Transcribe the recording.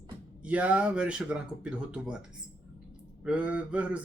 Я вирішив зранку підготуватись. Вигрузив.